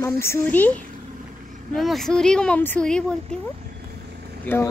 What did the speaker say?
ममसूरी, मैं मसूरी को ममसूरी बोलती हूँ। तो।